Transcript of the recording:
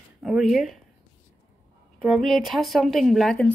Over here. Probably it has something black